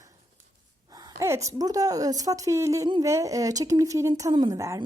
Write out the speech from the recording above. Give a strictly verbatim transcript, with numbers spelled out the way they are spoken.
Evet, burada sıfat fiilin ve çekimli fiilin tanımını vermiş.